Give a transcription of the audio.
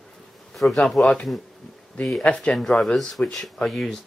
For example, the FGen drivers, which are used